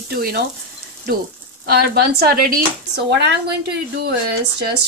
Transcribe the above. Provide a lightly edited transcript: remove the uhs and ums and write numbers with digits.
To do. Our buns are ready. So what I'm going to do is just